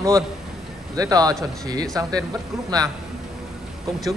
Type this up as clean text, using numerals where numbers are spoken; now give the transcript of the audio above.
Luôn. Giấy tờ chuẩn chỉ, sang tên bất cứ lúc nào, công chứng.